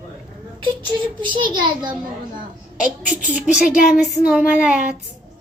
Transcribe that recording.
Küçücük bir şey geldi ama buna. Küçücük bir şey gelmesi normal hayat.